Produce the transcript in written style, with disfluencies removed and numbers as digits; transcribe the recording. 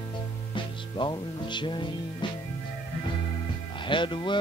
This ball and chain. I had to wear.